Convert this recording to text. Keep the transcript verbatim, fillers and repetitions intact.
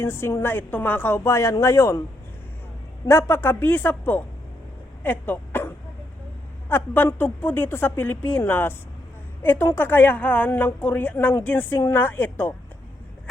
Ginseng na ito, mga kaubayan. Ngayon, napakabisa po ito. At bantog po dito sa Pilipinas itong kakayahan ng Korea, ng ginseng na ito.